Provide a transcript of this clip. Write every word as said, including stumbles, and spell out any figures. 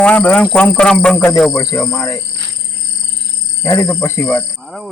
બધાને કોમ કરવાનું બંધ કરી દેવું પડશે અમારે. યાર, તો પછી વાત. મારા.